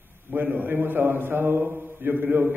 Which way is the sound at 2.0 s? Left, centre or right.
Right.